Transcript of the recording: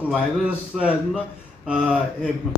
Virus.